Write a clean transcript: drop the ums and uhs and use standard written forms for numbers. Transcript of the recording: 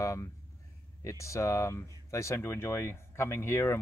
They seem to enjoy coming here, and